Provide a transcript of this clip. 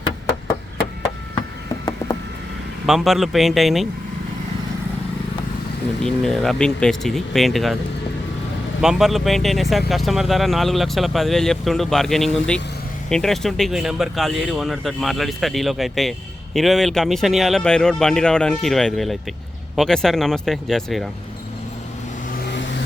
బంపర్లు paint అయినాయి. దీని మీద రబ్బింగ్ పేస్ట్, ఇది పెయింట్ కాదు. బంపర్లు పెయింట్ అయినాయి సార్. కస్టమర్ ధర 4,10,000 చెప్తుండు, బార్గెనింగ్ ఉంది. ఇంట్రెస్ట్ ఉంటే ఈ నెంబర్ కాల్ చేయరు, ఓనర్ తోటి మాట్లాడిస్తా. డీలోకి అయితే 20,000 కమిషన్ ఇవ్వాలి. బై రోడ్ బండి రావడానికి 25,000 అవుతాయి. ఓకే సార్, నమస్తే, జై శ్రీరామ్.